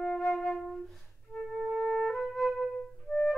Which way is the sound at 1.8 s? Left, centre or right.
Centre.